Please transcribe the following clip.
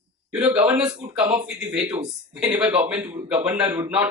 You know, governors could come up with the vetoes whenever governor would not